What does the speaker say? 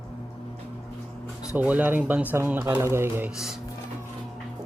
So wala ring bansang nakalagay, guys.